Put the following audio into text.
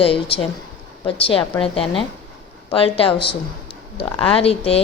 ગયું છે. પછી આપણે તેને પલટાવશું. તો આ રીતે.